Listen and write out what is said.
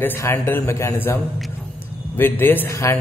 This handrail mechanism. With this